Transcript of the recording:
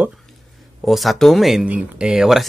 O Satum en obras.